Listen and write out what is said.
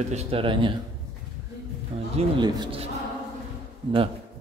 Этой стороне один лифт. Да.